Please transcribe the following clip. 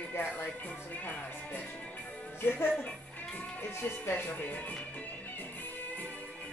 You got like some kind of special. It's just special here.